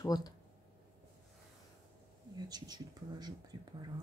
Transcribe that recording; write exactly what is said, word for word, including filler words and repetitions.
Вот. Я чуть-чуть положу препарат.